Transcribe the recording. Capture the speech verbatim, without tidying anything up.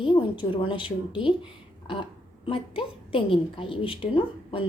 ಒಂಚೂರು ಒಣಶುಂಠಿ ಮತ್ತು ತೆಂಗಿನಕಾಯಿ, ಇವಿಷ್ಟನ್ನು ಒಂದು.